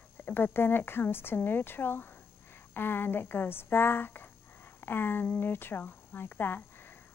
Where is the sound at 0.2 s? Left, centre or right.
Left.